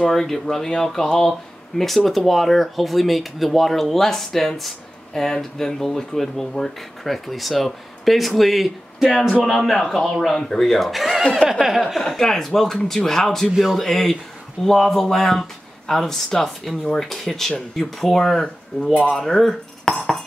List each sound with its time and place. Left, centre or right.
0.0 s speech: centre
1.8 s speech: centre
12.0 s speech: centre
13.5 s speech: centre
13.7 s speech: centre
19.1 s cutlery: centre